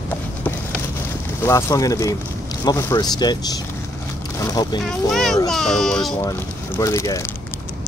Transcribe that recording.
The last one going to be, I'm hoping for a Stitch. I'm hoping for a Star Wars one. And what do we get?